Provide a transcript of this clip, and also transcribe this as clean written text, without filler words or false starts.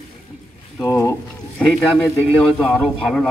তো সেই টাইমে দেখলে হয়তো আরও ভালো।